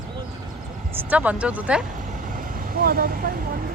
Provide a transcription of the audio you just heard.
진짜 만져도 돼? 와, 나도 빨리 만져.